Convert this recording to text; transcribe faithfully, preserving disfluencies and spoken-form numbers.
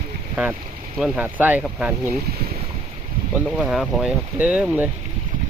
หาดมันหาดทรายครับหาดหิน คนลงมาหาหอยครับเต็มเลย